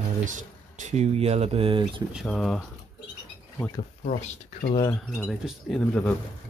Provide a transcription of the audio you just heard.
There's two yellowbirds which are like a frost colour. They're just in the middle of a